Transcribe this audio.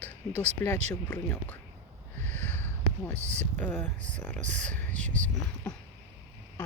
До сплячих бруньок. Ось зараз щось воно. О.